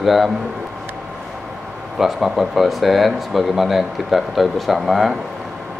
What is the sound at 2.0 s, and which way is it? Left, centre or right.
Speech, centre.